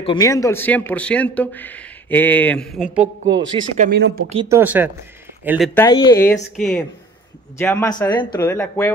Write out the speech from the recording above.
Recomiendo al 100%. Un poco, sí se camina un poquito, o sea, el detalle es que ya más adentro de la cueva.